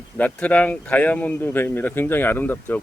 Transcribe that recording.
나트랑 다이아몬드 베이입니다. 굉장히 아름답죠.